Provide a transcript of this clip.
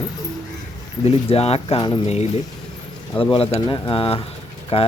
ഇതിൽ ജാക്കാണ് മെയിൽ. അതുപോലെ തന്നെ.